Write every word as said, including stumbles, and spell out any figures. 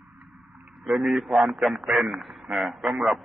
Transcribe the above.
และมีความจำเป็นสำหรับ